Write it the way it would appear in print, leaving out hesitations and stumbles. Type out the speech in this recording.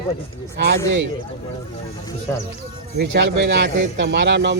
આજે વિશાલભાઈના હાથે તમારા નામ.